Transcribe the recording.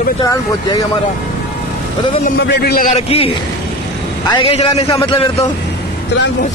चलान पहुंच जाएगा हमारा। तो नंबर प्लेट भी लगा रखी, आएगा ही चलान, इसका मतलब फिर तो चलान पहुंच।